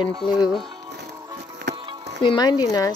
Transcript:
And blue, reminding us.